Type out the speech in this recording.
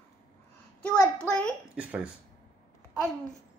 Do you want blue? Yes, please. And.